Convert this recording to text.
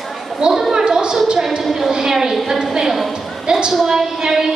Voldemort also tried to kill Harry, but failed. That's why Harry